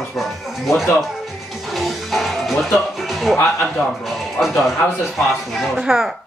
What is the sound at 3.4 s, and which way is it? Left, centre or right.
Speech, left.